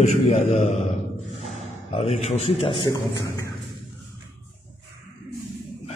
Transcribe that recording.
شوية على rez-de-chaussée تاع 55.